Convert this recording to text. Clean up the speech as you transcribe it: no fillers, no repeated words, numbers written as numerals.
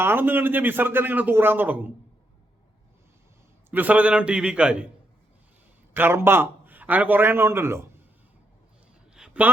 കാണുന്നു കഴിഞ്ഞാൽ വിസർജനം ഇങ്ങനെ തൂറാൻ തുടങ്ങും. വിസർജനം TV-കാർ, കർമ്മ, അങ്ങനെ കുറേ എണ്ണം ഉണ്ടല്ലോ.